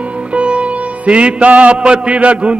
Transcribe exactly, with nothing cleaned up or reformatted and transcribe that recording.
Sitapati Raghu.